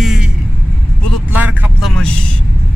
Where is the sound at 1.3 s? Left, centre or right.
Centre.